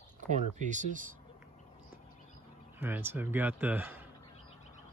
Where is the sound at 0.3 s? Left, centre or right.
Right.